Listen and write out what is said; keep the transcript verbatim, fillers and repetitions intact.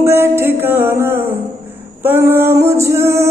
बेठिकाना बना मुझ।